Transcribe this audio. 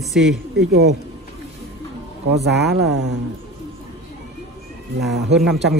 XO có giá là hơn 500.